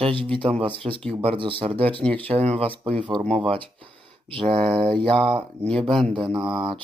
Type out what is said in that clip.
Cześć, witam Was wszystkich bardzo serdecznie. Chciałem Was poinformować, że ja nie będę na